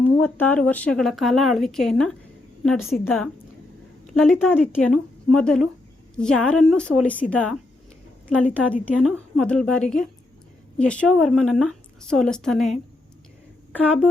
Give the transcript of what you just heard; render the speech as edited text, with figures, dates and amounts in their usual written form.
36 ವರ್ಷಗಳ ಕಾಲ ಆಳ್ವಿಕೆಯನ್ನು ನಡೆಸಿದ್ದ. ಲಲಿತಾದಿತ್ಯನು ಮೊದಲು ಯಾರನ್ನು ಸೋಲಿಸಿದ? ಲಲಿತಾದಿತ್ಯನು ಮೊದಲ ಬಾರಿಗೆ ಯಶೋವರ್ಮನನ್ನು ಸೋಲಿಸ್ತಾನೆ.